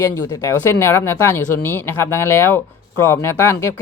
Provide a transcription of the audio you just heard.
ยนอยู่แต่เส้นแนวรับแนวต้านอยู่โซนนี้นะครับดังนั้นแล้วกรอบแนวต้านแ